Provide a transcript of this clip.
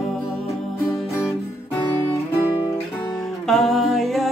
Ay.